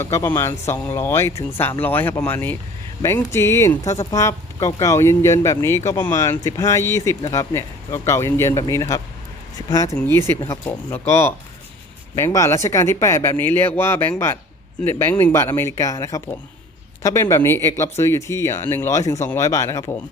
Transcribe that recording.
ก็ประมาณ 200 ถึง 300 ครับประมาณนี้ แบงค์จีนถ้าสภาพเก่าๆเย็นๆแบบนี้ก็ประมาณ 15-20 นะครับเนี่ยเก่าๆเย็นๆแบบนี้นะครับ 15 ถึง 20 นะครับผมแล้วก็ แบงค์บาทรัชกาลที่ 8 แบบนี้เรียกว่าแบงค์บาทแบงค์1บาทอเมริกานะครับผม ถ้าเป็นแบบนี้เอกรับซื้ออยู่ที่100ถึง200 บาทนะครับผม